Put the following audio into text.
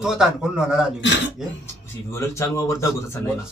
Tootaan kunnoo na laali. Siif gololchaan waan wardaa goota sana.